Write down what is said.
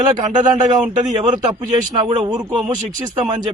అండదండగా ఉంటది. ఎవరు తప్పు చేసినా కూడా ఊరుకోము, శిక్షిస్తామని చెప్పి.